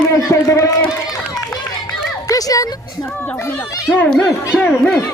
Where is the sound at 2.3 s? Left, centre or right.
Left.